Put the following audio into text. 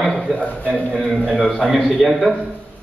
En los años siguientes.